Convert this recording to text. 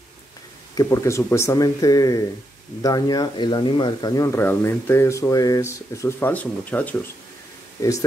Que porque supuestamente daña el ánima del cañón. Realmente eso es falso, muchachos. Este